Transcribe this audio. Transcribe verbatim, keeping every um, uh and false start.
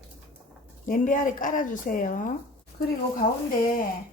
냄비 아래 깔아주세요. 그리고 가운데.